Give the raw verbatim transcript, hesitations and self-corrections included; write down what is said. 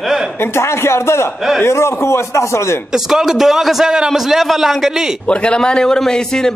Imtixaankii ardada iyo roobkuba waa isdhex socdeen. Iskoolka doonga kaseedana masleefa lahankadhi. War kalamaanay war ma haysiine.